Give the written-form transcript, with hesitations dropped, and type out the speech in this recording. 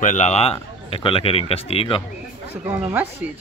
Quella là è quella che era in castigo? Secondo me sì.